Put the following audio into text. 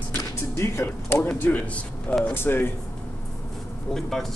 To decode, all we're going to do is, let's say, we'll leave the boxes.